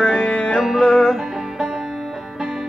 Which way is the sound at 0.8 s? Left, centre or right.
Left.